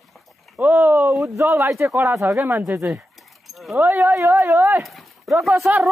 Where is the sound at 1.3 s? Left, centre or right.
Right.